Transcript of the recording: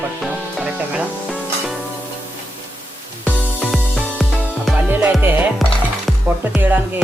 పట్టుకున్నాం. కరెక్టా మేడం? ఆ పల్లీలు అయితే పొట్టు తీయడానికి.